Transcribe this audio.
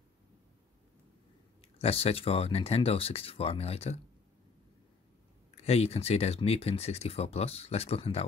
Let's search for Nintendo 64 emulator. Here you can see there's Mupen 64 Plus. Let's click on that